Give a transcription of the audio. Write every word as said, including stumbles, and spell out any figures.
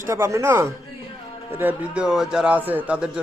আপনি না, এটা বৃদ্ধ যারা আছে তাদের জন্য।